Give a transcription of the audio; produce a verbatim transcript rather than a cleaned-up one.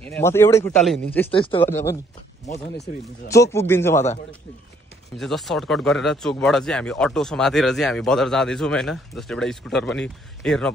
म त एउटै खुट्टाले हिँडिदिन्छु यस्तो यस्तो गरेर पनि। म झन् यसरी हिँड्दिन्छु। चोक पुगिदिन्छु म त। हामी चाहिँ जस्ट सर्टकट गरेर चोकबाट चाहिँ हामी अटो समातेर चाहिँ हामी बजार जाँदैछौँ होइन। जस्ट एउटा स्कुटर पनि हेर्न।